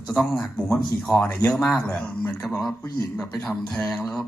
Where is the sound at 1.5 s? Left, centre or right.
Centre.